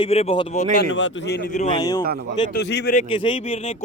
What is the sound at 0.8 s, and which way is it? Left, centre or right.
Speech, left.